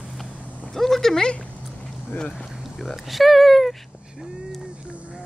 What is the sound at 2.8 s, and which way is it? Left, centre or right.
Speech, centre.